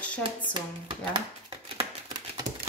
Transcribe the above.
Schätzung, ja.